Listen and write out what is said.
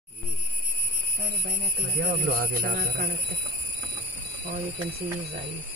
ನೋಡಿ, ಬೈನಾಕ್ಯುಲರ್ ಯಾವಾಗಲೂ ಹಾಗೆಲ್ಲ ಚೆನ್ನಾಗಿ ಕಾಣುತ್ತೆ. All you can see is ice.